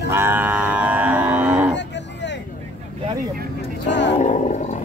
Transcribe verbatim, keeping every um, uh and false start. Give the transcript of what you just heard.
तैयारी है।